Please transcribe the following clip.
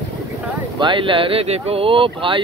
भाई लहरें देखो, ओ भाई।